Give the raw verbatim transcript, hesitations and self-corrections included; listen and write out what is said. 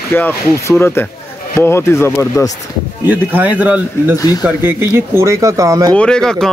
क्या खूबसूरत है, बहुत ही ज़बरदस्त। ये दिखाएं ज़रा नज़दीक करके कि ये कोरे का काम है। कोरे का।